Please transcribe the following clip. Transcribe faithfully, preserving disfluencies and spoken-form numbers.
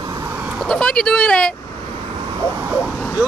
What the fuck you doing there?